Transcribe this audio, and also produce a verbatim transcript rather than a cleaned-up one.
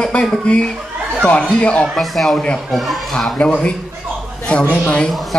ไม่เมื่อกี้ก่อนที่จะออกมาแซวเนี่ยผมถามแล้วว่าเฮ้ย แซวได้ไหมแซ